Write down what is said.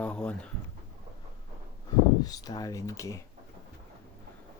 Вагон. Старенький.